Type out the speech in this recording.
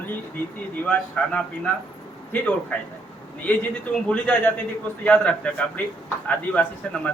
રીતિ રિવાજ, ખાના પીનાથી જ ઓળખાય જાય. ને એ જે રીતે હું ભૂલી જાય જાતે એક વસ્તુ યાદ રાખતા કે આપણી આદિવાસી છે ને.